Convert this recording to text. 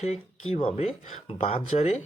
কীভাবে বাজারে।